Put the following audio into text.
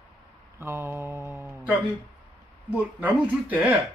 자, 뭐 나눠줄 때.